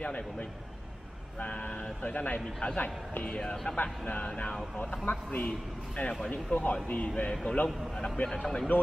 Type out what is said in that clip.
Video này của mình. Và thời gian này mình khá rảnh thì các bạn nào có thắc mắc gì hay là có những câu hỏi gì về cầu lông, đặc biệt là trong đánh đôi.